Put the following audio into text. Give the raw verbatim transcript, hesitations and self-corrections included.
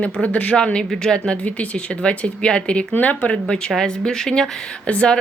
Про державний бюджет на дві тисячі двадцять п'ятий рік не передбачає збільшення.